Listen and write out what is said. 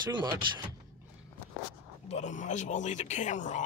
Too much, but I might as well leave the camera on.